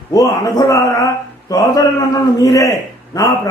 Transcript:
ఓ అనఘులారా, సోదరులన్నను మీరే నా.